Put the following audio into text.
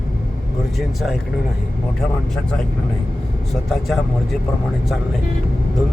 गुरुजींचं ऐकणं नाही, मोठ्या माणसाचं ऐकणं नाही, स्वतःच्या मर्जीप्रमाणे चालणे. दोन.